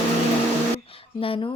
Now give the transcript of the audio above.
ನೀರು ಹಾಕ್ಕೊಂಡು ನಾನು.